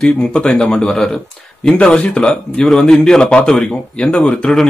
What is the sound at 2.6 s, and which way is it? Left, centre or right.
Speech, centre.